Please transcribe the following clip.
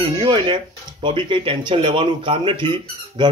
નહીં હોય ને તો બી કંઈ ટેન્શન લેવાનું કામ નથી.